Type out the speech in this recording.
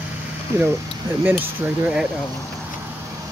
You know, administrator at